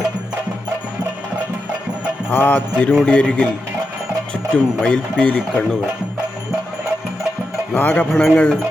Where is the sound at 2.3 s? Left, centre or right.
Left.